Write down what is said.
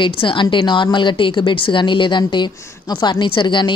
Beds అంటే నార్మల్గా టేకు beds కానీ లేదంటే ఫర్నిచర్ కానీ.